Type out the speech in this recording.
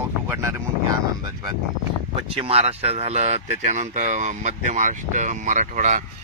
पाऊस उघडणारे म्हणून ही आनंदाची बातमी. पश्चिम महाराष्ट्र झालं, त्याच्यानंतर मध्य महाराष्ट्र, मराठवाडा.